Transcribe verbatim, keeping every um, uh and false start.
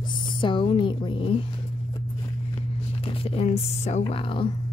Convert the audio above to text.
So neatly. Gets it in so well.